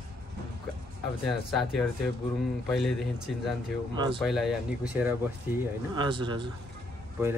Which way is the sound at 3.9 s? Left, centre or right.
Centre.